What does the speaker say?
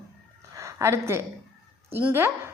அடுத்து இங்கே.